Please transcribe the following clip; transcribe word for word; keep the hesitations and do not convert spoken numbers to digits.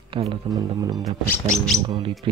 Kalau teman-teman mendapatkan kolibri.